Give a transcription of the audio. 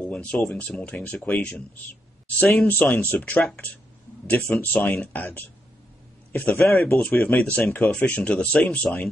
When solving simultaneous equations. Same sign subtract, different sign add. If the variables we have made the same coefficient are the same sign,